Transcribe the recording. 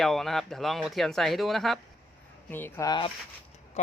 ยวนะครับ เดี๋ยวลองหัวเทียนใส่ให้ดูนะครับ นี่ครับ